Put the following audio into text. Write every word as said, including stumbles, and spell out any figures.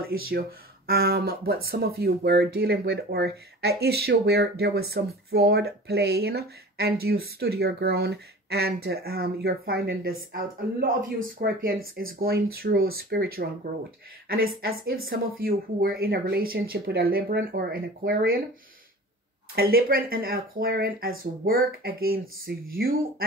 Issue, um, what some of you were dealing with, or an issue where there was some fraud playing and you stood your ground, and um, you're finding this out. A lot of you Scorpions is going through spiritual growth, and it's as if some of you who were in a relationship with a Libran or an Aquarian, a Libran and an Aquarian has work against you.